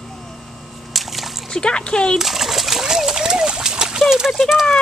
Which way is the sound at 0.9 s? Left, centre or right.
Centre.